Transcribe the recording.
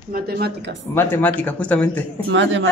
Matemáticas. Matemáticas, justamente. Matemáticas.